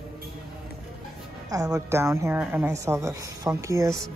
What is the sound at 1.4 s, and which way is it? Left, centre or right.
Speech, centre.